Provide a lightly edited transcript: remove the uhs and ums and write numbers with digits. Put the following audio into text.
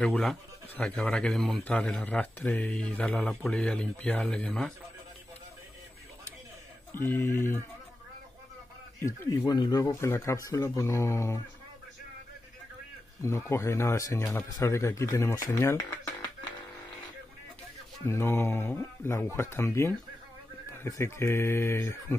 Regular, o sea que habrá que desmontar el arrastre y darle a la polea, limpiarla y demás. Y bueno, y luego que la cápsula pues no coge nada de señal, a pesar de que aquí tenemos señal, no, las agujas están bien, parece que